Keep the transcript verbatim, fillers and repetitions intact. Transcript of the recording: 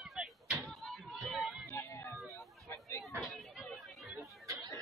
Yeah, well, I think.